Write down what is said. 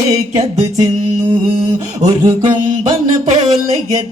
അത് ചെന്നു ഒരു കൊമ്പന പോലെ.